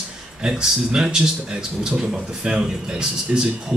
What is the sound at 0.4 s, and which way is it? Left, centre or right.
Speech, centre.